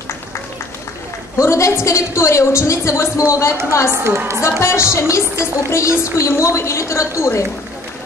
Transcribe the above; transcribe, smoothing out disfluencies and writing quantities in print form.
Городецька Вікторія, учениця 8 В класу, за перше місце з української мови і літератури.